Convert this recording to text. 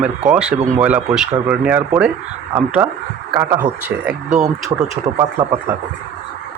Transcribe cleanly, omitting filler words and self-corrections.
আমের কষ এবং ময়লা পরিষ্কার করে নেওয়ার পরে আমটা কাটা হচ্ছে একদম ছোট ছোট পাতলা পাতলা করে।